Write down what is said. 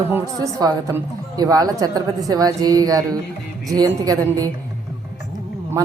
Homes స్వాగతం. ఇవాళ ఛత్రపతి శివాజీ గారు జయంతి కదండి.